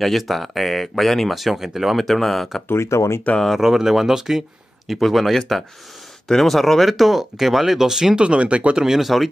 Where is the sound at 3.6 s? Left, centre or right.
Centre.